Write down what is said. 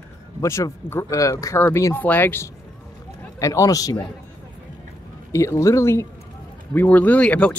A bunch of Caribbean flags. And honestly, man, we were literally about